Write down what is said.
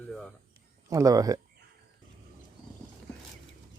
നല്ല വാഹ.